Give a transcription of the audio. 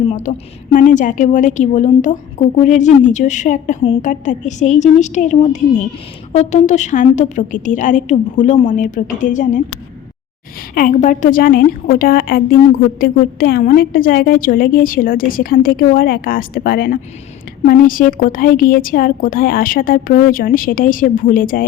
মতো। মানে যাকে বলে কি বলুন তো, কুকুরের যে নিজস্ব একটা হুঙ্কার থাকে সেই জিনিসটা এর মধ্যে নেই। অত্যন্ত শান্ত প্রকৃতির আর একটু ভুলো মনের প্রকৃতির, জানেন। একবার তো জানেন ওটা একদিন ঘুরতে ঘুরতে এমন একটা জায়গায় চলে গিয়েছিল যে সেখান থেকে ও আর একা আসতে পারে না। মানে সে কোথায় গিয়েছে আর কোথায় আসা তার প্রয়োজন সেটাই সে ভুলে যায়।